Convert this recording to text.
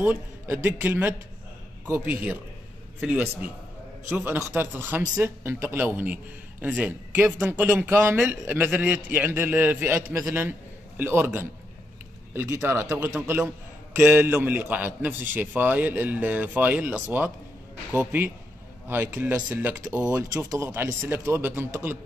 تدق كلمة copy here في ال USB. شوف أنا اخترت الخمسة انتقلوا هني. انزين كيف تنقلهم كامل؟ مثلا عند فئة مثلا ال organ، الجيتارات، تبغى تنقلهم كلهم الايقاعات، نفس الشيء file، ال file الأصوات، copy، هاي كلها select all. شوف تضغط على ال select all بتنتقل.